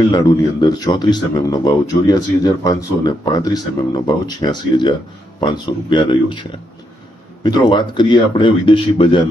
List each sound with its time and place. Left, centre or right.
0.1 s a man's voice: centre
7.4 s speech: centre